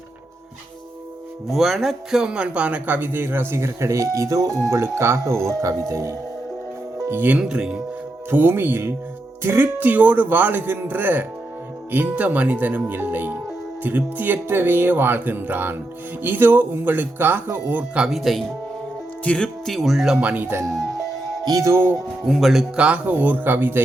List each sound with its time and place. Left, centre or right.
1.5 s speech: centre; by 4.6 s right
4.7 s speech: right
7.1 s speech: right
7.4 s speech: centre
8.3 s speech: right
18.1 s speech: centre
19.2 s speech: centre
19.6 s speech: centre
20.2 s speech: right
21.4 s music: right
21.7 s speech: right
22.3 s speech: centre
22.8 s speech: right